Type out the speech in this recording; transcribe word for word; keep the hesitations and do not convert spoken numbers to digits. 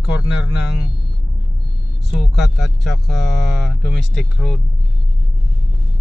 Corner ng Sucat at saka Domestic Road.